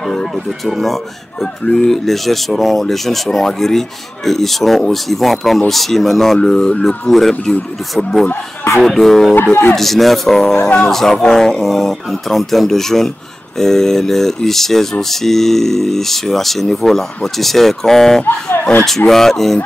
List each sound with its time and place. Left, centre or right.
0.0 s a sound: centre
0.5 s speech: centre
9.3 s speech: left
9.8 s speech: centre
18.2 s speech: left
19.0 s speech: centre